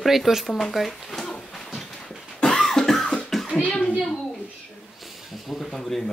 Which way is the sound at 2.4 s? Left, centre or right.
Centre.